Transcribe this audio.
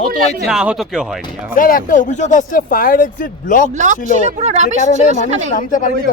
না, আহত কেউ হয়নি। স্যার, একটা অভিযোগ আসছে fire exit block ছিল, পুরো যে কারণে মানুষ নামতে পারেনি।